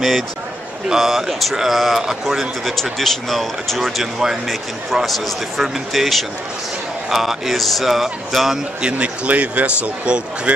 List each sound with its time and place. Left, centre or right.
0.8 s speech: centre
8.8 s speech: right